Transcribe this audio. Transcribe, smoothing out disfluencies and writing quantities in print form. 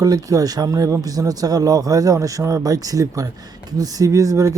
করলে কী হয়, সামনে এবং পিছনের চাকা লক হয়ে যায়, অনেক সময় বাইক স্লিপ করে। কিন্তু সিবিএস ব্রেকের।